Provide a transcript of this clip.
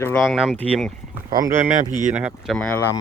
จำลองนำทีมพร้อมด้วยแม่พีนะครับ จะมาลำ